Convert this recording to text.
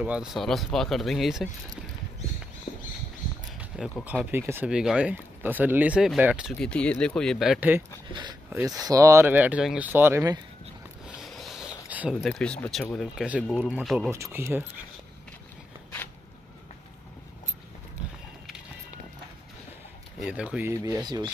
बाद सारा सफा कर देंगे इसे। देखो खा पी के सभी गायें तसल्ली से बैठ चुकी थी। ये देखो ये बैठे, ये सारे बैठ जाएंगे सारे में सब। देखो इस बच्चा को देखो कैसे गोल मटोल हो चुकी है। ये देखो ये भी ऐसी हो।